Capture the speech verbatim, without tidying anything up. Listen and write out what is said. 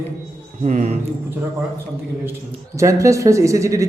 হুম। উপচার করা সব থেকে বেস্ট হবে। Joint fresh fresh E C G.